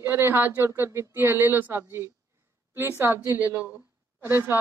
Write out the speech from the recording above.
अरे हाथ जोड़कर विनती है, ले लो साहब जी, प्लीज साहब जी ले लो। अरे साहब।